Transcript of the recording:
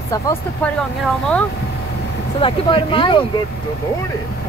Seg fast et par ganger, han òg. Så det er ikke bare meg. Bilene går så dårlig.